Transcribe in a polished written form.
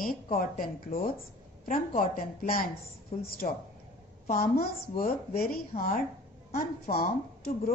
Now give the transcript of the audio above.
Make cotton clothes from cotton plants. Full stop. Farmers work very hard on farm to grow.